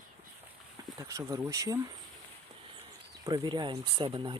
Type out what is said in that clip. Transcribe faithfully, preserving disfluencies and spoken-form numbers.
Так що вирощуємо, провіряємо в себе на.